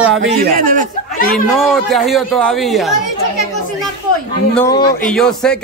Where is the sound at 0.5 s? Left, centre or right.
Right.